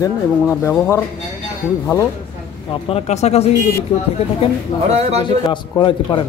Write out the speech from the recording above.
এবং ওনার ব্যবহার খুবই ভালো। তো আপনারা কাছাকাছি যদি কেউ থেকে থাকেন ওনার কাছ থেকে এসে কাজ করাইতে পারেন।